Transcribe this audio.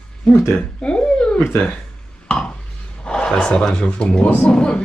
Uite, uite. Stai să aranjăm frumos.